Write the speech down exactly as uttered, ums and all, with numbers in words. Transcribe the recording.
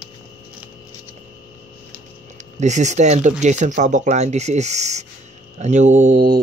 This is the end of Jason Fabok line. This is a new.